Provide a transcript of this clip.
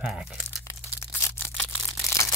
Pack.